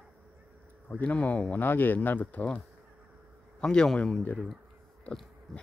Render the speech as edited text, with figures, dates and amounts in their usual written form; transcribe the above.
거기는 뭐 워낙에 옛날부터 환경오염 문제로.